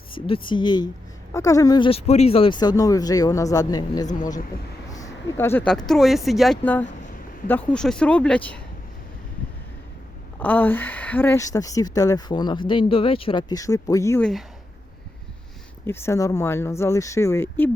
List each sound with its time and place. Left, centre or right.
0.1 s speech: left; by 8.6 s centre
10.4 s speech: centre
15.9 s speech: centre